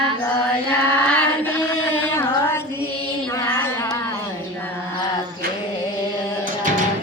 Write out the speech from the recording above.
ગયા ને હજી ના આવ્યા ઘેર.